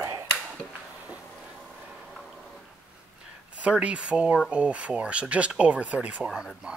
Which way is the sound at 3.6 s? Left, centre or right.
Right.